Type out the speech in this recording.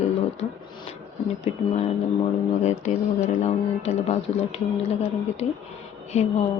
होतं आणि पीठ मळून वगैरे तेल वगैरे लावून त्याला बाजूला ठेवून दिलं, कारण की ते हे व्हावं.